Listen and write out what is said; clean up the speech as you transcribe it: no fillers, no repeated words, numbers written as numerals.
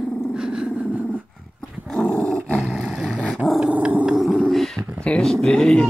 Ixi.